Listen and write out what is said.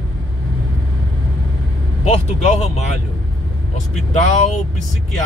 Portugal Ramalho, Hospital Psiquiátrico.